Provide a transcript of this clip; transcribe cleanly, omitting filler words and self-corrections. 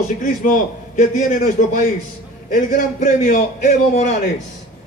Ciclismo que tiene nuestro país, el Gran Premio Evo Morales.